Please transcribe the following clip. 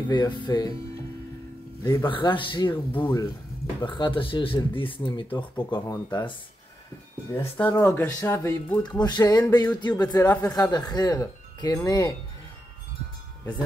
ויפה, והיא בחרה שיר בול. היא בחרה את השיר של דיסני מתוך פוקהונטס, והיא עשתה לו הגשה ועיבוד כמו שאין ביוטיוב אצל אף אחד אחר, כנה. וזה